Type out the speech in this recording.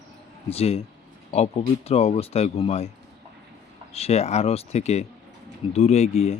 যে অপবিত্র অবস্থায় ঘুমায় সে আরশ থেকে দূরে গিয়ে।